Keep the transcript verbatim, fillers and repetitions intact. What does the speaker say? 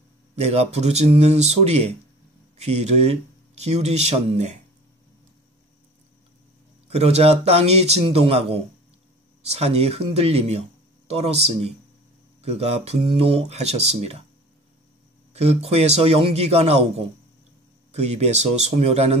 내가 부르짖는 소리에 귀를 기울이셨네. 그러자 땅이 진동하고 산이 흔들리며 떨었으니 그가 분노하셨음이라. 그 코에서 연기가 나오고 그 입에서 소멸하는